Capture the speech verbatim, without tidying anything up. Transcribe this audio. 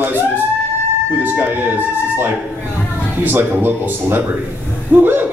Who this, who this guy is. This is like, he's like a local celebrity.